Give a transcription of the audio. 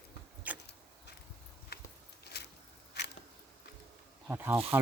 พอเท้าเข้า